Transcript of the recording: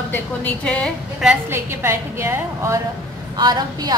अब देखो नीचे प्रेस लेके बैठ गया है और आरव भी।